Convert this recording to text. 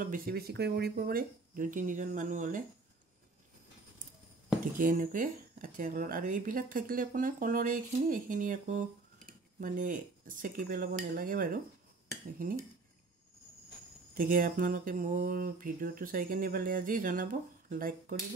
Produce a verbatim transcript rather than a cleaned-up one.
বেছি বেছিকৈ কৰিব পাৰে দুই তিনিজন মানুহ হ'লে। গতিকে এনেকৈ আঠিয়া কলৰ আৰু এইবিলাক থাকিলে একো নাই, কলৰে এইখিনি এইখিনি একো মানে চেকি পেলাব নালাগে বাৰু এইখিনি। গতিকে আপোনালোকে মোৰ ভিডিঅ'টো চাই কেনে পালে আজি জনাব, লাইক কৰিব।